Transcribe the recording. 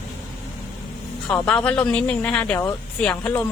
ขอเบาพัดลมนิดนึงนะคะ เดี๋ยวเสียงพัดลม